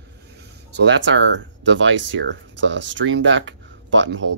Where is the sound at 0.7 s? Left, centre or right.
Right.